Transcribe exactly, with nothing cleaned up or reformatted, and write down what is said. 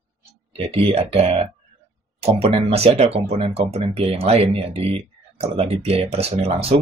Jadi ada komponen, masih ada komponen-komponen biaya yang lain ya. Di kalau tadi biaya personil langsung.